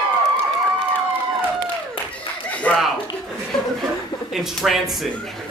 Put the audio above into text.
Wow. Entrancing.